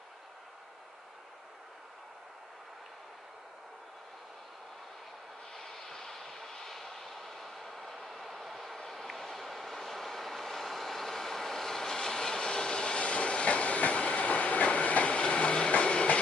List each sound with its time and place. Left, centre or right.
5.5 s vehicle: centre